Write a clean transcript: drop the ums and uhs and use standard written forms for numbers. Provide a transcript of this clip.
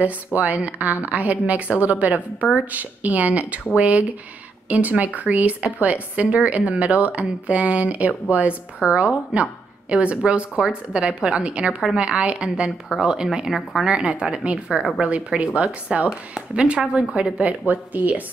This one, I had mixed a little bit of birch and twig into my crease. I put cinder in the middle, and then it was pearl. No, it was rose quartz that I put on the inner part of my eye, and then pearl in my inner corner, and I thought it made for a really pretty look. So I've been traveling quite a bit with the